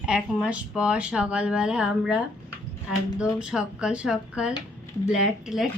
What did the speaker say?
এক মাস পর সকালবেলা আমরা একদম সকাল সকাল ব্লাড ট্লাড।